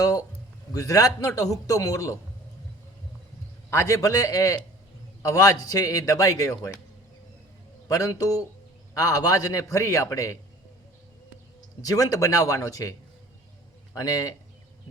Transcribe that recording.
તો ગુજરાતનો ટહુકતો મોરલો આજે ભલે એ અવાજ છે એ દબાઈ ગયો હોય, પરંતુ આ અવાજને ફરી આપણે જીવંત બનાવવાનો છે અને.